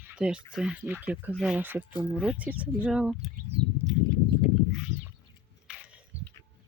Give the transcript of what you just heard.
Теж це, як я казала, ще в тому році саджала.